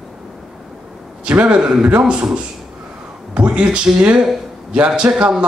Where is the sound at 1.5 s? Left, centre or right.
Centre.